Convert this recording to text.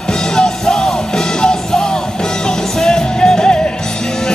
Lo so, non cercheresti.